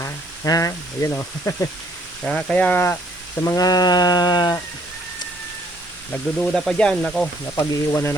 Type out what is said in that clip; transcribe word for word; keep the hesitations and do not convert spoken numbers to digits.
Ha? Ayan o. Kaya, kaya sa mga nagdududa pa dyan, nako, napag-iiwan na.